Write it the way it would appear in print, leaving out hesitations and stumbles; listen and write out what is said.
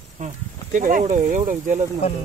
ते काय एवढं एवढं जलद.